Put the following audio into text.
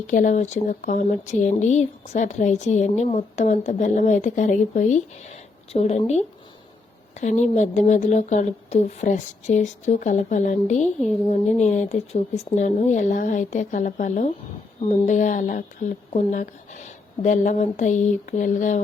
ఎలా వచ్చిందో కామెంట్ చేయండి. ఒకసారి ట్రై చేయండి. మొత్తం అంతా బెల్లం అయితే కరిగిపోయి చూడండి. కానీ మధ్య మధ్యలో కలుపుతూ ఫ్రెష్ చేస్తూ కలపాలండి. ఇదిగోండి, నేనైతే చూపిస్తున్నాను ఎలా అయితే కలపాలో. ముందుగా అలా కలుపుకున్నాక బెల్లం అంతా ఈక్వల్గా.